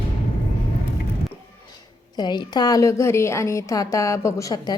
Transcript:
चला, इथं आलो घरी आणि इथं आता बघू शकता.